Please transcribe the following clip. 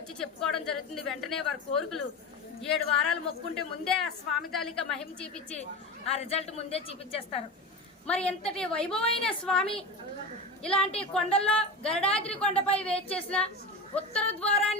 వచ్చి చెప్పుకోవడం జరుగుతుంది. వెంటనే వారి కోరికలు 7 వారాలు మొక్కుంటే ముందే ఆ స్వామి తాలూకా మహిమ చూపించి ఆ రిజల్ట్ ముందే చూపించేస్తారు. మరి ఎంతటి వైభవమైన స్వామి ఇలాంటి కొండల్లో గరుడాద్రి కొండపై వేచేసిన ఉత్తర ద్వారాన్ని.